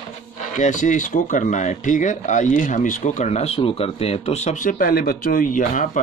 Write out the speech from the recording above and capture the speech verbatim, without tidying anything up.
कैसे इसको करना है। ठीक है, आइए हम इसको करना शुरू करते हैं। तो सबसे पहले बच्चों यहाँ पर।